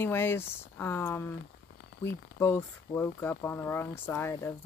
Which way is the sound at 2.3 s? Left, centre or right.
Centre.